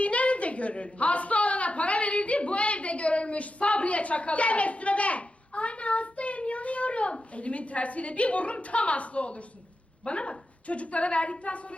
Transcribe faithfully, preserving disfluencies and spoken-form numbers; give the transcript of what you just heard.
Nerede görülmüş? Hasta olana para verildi, bu evde görülmüş Sabriye Çakalı. Gelme üstüme be! Anne hastayım, yanıyorum. Elimin tersiyle bir vururum, tam hasta olursun. Bana bak, çocuklara verdikten sonra